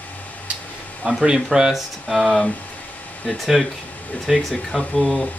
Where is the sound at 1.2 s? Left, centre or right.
Centre.